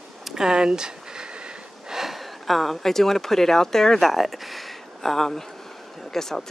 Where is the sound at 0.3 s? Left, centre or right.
Right.